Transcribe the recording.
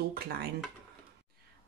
So klein.